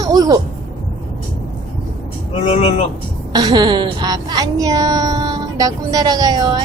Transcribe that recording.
어이구. 롤롤롤로. 아빠 안녕. 나 꿈 날아가요.